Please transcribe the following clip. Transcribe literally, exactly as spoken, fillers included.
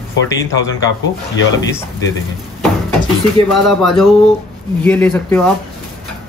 Fourteen thousand का आपको ये वाला पीस दे देंगे। इसी के बाद आप आ जाओ, ये ले सकते हो आप।